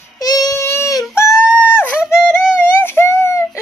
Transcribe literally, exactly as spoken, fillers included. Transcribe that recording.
Eid. Happy New Year!